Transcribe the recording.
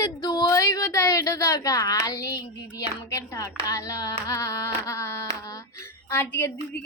দই কোথায়? এটা তো খালি দিদি আমাকে ঠকালো আজকে দিদি।